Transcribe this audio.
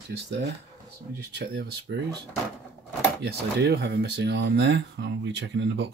Just there. So let me just check the other sprues. Yes, I do have a missing arm there. I'll be checking in the box.